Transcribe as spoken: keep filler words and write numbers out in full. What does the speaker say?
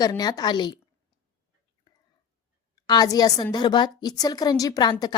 करण्यात आले. आज या संदर्भात इचलकरंजी प्रांत.